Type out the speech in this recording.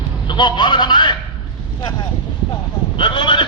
จะงอกหัวไปทำไม เดินลงมาดิ